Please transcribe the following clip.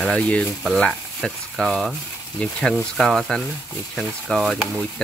ឥឡូវយើងប្រឡាក់ទឹកស្ករយើងឆឹងស្ករសិនយើងឆឹងស្ករជាមួយ។